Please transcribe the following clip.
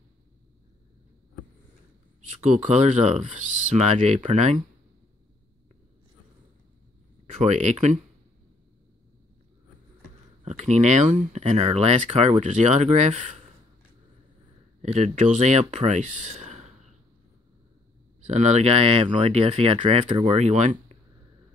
School colors of Samaje Perine. Troy Aikman. Keenan Allen, and our last card, which is the autograph, is a Josiah Price. It's another guy I have no idea if he got drafted or where he went.